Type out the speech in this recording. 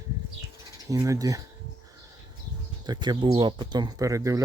Іноді таке було, а потім передивлявся.